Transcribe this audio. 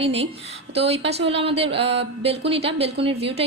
নেই। তো এই পাশে হলো আমাদের বেলকনিটা, বেলকনির ভিউটা।